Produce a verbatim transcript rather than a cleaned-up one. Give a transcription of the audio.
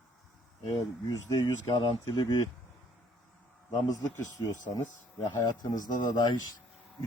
Eğer yüzde yüz garantili bir damızlık istiyorsanız ve hayatınızda da daha hiç.